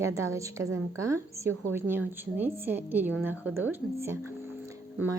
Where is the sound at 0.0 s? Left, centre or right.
Centre.